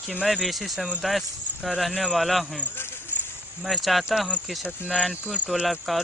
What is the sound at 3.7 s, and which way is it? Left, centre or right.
Speech, centre.